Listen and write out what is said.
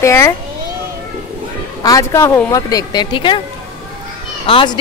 हैं आज का होमवर्क देखते हैं, ठीक है। आज।